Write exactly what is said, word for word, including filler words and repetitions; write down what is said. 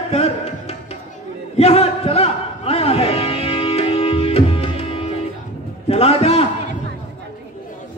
कर यह चला आया है। चला जा।